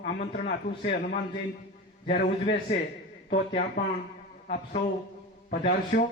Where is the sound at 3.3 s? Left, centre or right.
Left.